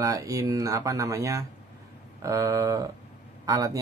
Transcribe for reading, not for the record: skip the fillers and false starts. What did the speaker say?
Nyalain apa namanya alatnya.